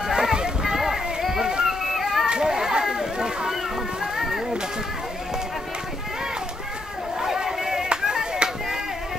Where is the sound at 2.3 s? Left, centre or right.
Centre.